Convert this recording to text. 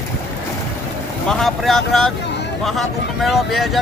મહાપ્રયાગરાજ મહાકુંભ મેળો 2000.